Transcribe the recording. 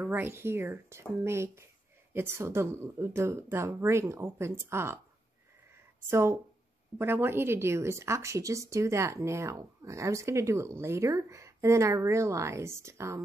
Right here to make it so the ring opens up. So what I want you to do is actually just do that now. I was going to do it later, and then I realized